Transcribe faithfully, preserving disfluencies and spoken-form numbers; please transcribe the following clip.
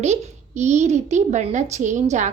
ನೋಡಿ, ಈ ರೀತಿ ಬಣ್ಣ ಚೇಂಜ್.